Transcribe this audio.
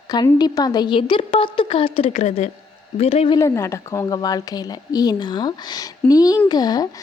கண்டிப்பாக அதை எதிர்பார்த்து காத்திருக்கிறது விரைவில் நடக்கும் உங்கள் வாழ்க்கையில். ஏன்னா நீங்கள்